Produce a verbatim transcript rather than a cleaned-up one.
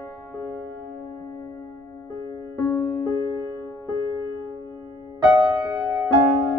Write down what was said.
(no speech)